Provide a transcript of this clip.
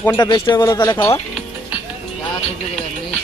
কোনটা বেস্ট হবে বলো তাহলে খাওয়া?